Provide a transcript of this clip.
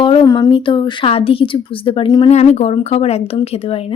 গরম, আমি তো স্বাদই কিছু বুঝতে পারিনি, মানে আমি গরম খাবার একদম খেতে পারি না।